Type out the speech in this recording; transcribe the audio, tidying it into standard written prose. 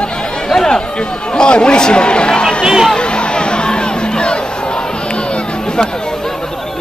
¡Ay, buenísimo! ¿Qué pasa cuando te pica?